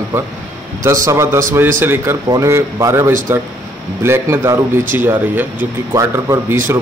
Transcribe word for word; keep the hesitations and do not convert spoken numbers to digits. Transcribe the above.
पर दस सवा दस बजे से लेकर पौने बारह बजे तक ब्लैक में दारू बेची जा रही है, जो कि क्वार्टर पर बीस रुपये।